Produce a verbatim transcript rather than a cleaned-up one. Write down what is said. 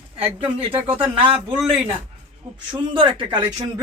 একদম এটার কথা না বললেই না, খুব সুন্দর একটা কালেকশন।